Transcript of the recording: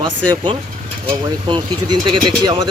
আসছে এখন কিছুদিন থেকে দেখছি আমাদের।